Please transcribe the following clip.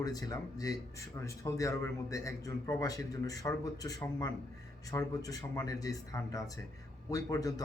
করেছিলাম যে সৌদি আরবের মধ্যে একজন প্রবাসীর জন্য সর্বোচ্চ সম্মানের যে স্থানটা আছে ওই পর্যন্ত।